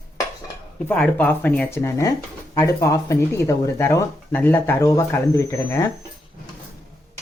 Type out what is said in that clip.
இப்போ அடுப்பு ஆஃப் பண்ணியாச்சு. நான் அடுப்பு ஆஃப் பண்ணிவிட்டு இதை ஒரு தரம் நல்லா தரோவாக கலந்து விட்டுடுங்க.